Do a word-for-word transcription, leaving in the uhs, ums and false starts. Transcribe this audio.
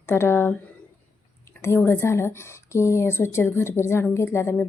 तर ते एवढं झालं की स्वच्छ घरबीर झाडून घेतलं. आता मी.